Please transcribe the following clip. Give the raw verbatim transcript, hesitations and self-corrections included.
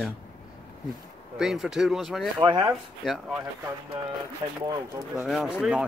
Yeah. You've been for a tootle this one yet? I have. Yeah. I have done uh, ten miles on this. There are some nice.